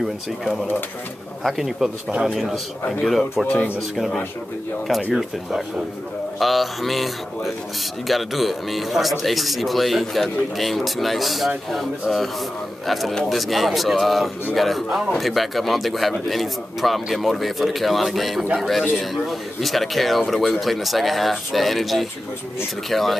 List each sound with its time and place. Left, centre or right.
1.4 s a man's voice: centre
2.0 s speech: right
2.3 s a man's voice: centre
6.4 s a man's voice: centre